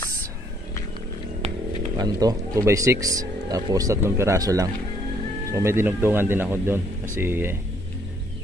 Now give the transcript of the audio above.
1 to 2 by 6, tapos tatlong piraso lang. So may dinugtungan din ako doon kasi.